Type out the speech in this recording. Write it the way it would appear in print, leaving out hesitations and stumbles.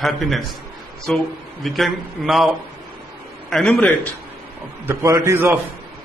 Happiness. So we can now enumerate the qualities of